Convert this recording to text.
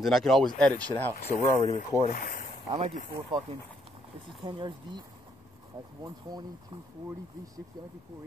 Then I can always edit shit out. So we're already recording. I might do 4 fucking. This is 10 yards deep. That's 120, 240, 360. I might do 4.